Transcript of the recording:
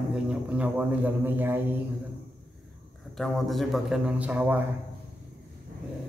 Nggih nyawane daleme yai ngoten. Kadang wonten sing bagian nang sawah.